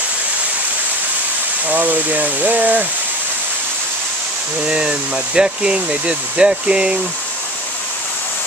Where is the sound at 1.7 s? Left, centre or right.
Right.